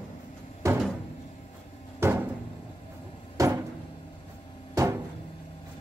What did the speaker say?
(no speech)